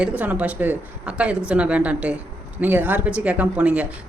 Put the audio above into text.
எதுக்கு சொன்னேன் ஃபஸ்ட்டு? அக்கா எதுக்கு சொன்னா வேண்டான்ட்டு? நீங்கள் யார் பேச்சும் கேட்காம போனீங்க.